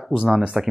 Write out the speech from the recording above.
Uznany z takim